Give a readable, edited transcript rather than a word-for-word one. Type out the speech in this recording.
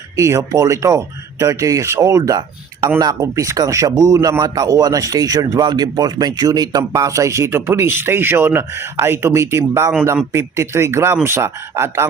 Hipolito, 30 years old. Ang nakumpiskang shabu ng mga tauhan ng Station Drug Enforcement Unit ng Pasay City Police Station ay tumitimbang ng 53 grams at ang